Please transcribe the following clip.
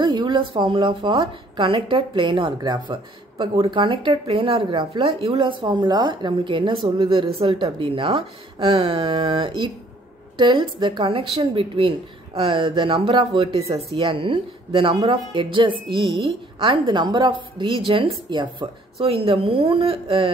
Euler's formula for connected planar graph. இப்போ ஒரு connected planar கிராஃபில் Euler's formula நம்மளுக்கு என்ன சொல்லுது ரிசல்ட் அப்படின்னா, it tells the connection between the number of vertices n, the number of edges e and the number of regions f. So இந்த மூணு